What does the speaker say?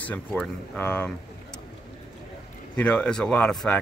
It's important. There's a lot of factors.